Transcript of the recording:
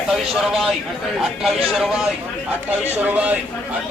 2800 रुपये, 2800 रुपये, 2800 रुपये.